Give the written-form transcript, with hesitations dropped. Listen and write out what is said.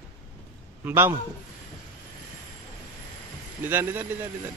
Balm, ನಿಧಾನ ನಿಧಾನ ನಿಧಾನ ನಿಧಾನ.